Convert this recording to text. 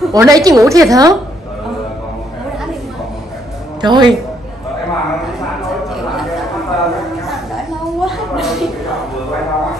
Ủa nãy chị ngủ thiệt hả? Trời. Đợi lâu quá.